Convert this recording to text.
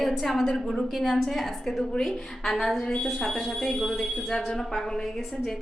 হচ্ছে আমাদের গরু কিনে আনছে আজকে দুপুরেই। আর নাজরালি তো সাথে সাথে গরু দেখতে যাওয়ার জন্য পাগল হয়ে গেছে, যেহেতু।